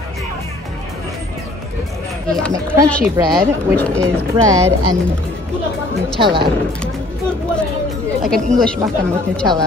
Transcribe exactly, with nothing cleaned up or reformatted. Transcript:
The McCrunchy bread, which is bread and Nutella. Like an English muffin with Nutella.